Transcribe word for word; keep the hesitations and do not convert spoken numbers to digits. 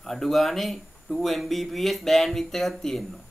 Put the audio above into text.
අඩු ගානේ two Mbps bandwidth එකක් තියෙනවා.